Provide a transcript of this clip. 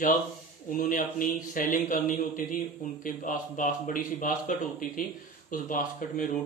जब उन्होंने अपनी सेलिंग करनी होती थी, उनके पास बड़ी सी बास्केट होती थी, उस बास्केट में।